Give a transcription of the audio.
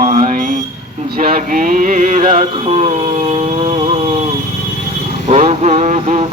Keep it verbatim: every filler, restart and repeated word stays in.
আমায় জাগিয়ে রাখো। ওগো।